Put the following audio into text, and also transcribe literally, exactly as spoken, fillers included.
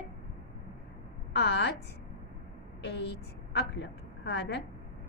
At eight o'clock. هذا.